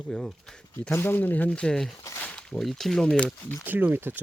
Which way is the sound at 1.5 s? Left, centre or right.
Centre.